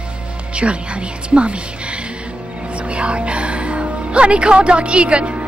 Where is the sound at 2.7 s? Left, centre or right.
Right.